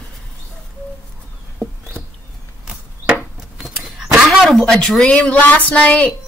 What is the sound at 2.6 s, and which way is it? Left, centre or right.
Chop, right.